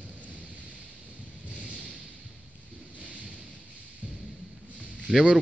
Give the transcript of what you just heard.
Левой.